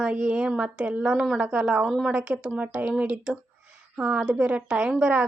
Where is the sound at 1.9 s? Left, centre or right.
Centre.